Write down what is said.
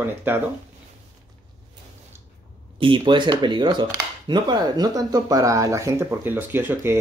Conectado. Y puede ser peligroso. No tanto para la gente, porque los Kyosho que